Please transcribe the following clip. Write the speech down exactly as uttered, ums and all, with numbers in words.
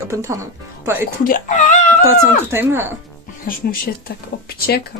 Opętana. Pa, Kurde, pa, co on tutaj ma? Aż mu się tak obcieka.